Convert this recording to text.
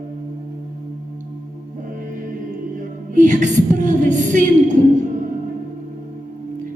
Як справи, синку?